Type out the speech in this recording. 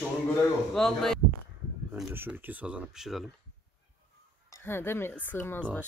Onun görevi o. Vallahi. Önce şu iki sazanı pişirelim. Ha, değil mi? Sığmaz Daha.